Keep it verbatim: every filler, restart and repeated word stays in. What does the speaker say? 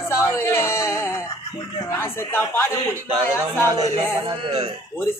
சாவுல நான் செத்தா பாட முடியுமா சாவுல ஒரு.